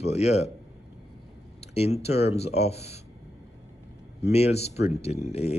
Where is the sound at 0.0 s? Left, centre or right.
Left.